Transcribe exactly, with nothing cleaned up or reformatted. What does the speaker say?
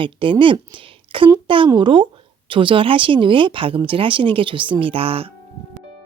때는 큰 땀으로 조절하신 후에 박음질 하시는 게 좋습니다.